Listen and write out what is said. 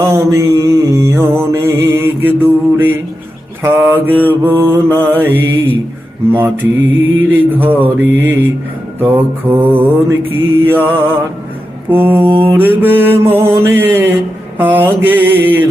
আমি অনেক দূরে থাকবো নাই মাটির ঘরে, তখন কি আর পড়বে মনে আগের।